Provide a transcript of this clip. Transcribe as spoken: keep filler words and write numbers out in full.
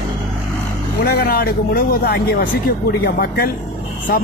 உலக நாடுக்கு முழுவதும் அங்கே வசிக்கக்கூடிய மக்கள்.